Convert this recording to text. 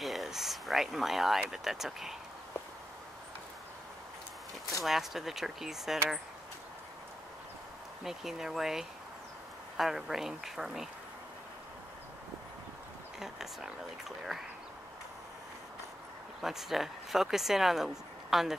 Is right in my eye, but that's okay. Get the last of the turkeys that are making their way out of range for me. Yeah, that's not really clear. He wants to focus in on the